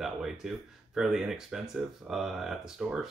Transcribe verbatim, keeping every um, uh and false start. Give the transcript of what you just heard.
That way too. Fairly inexpensive uh, at the store.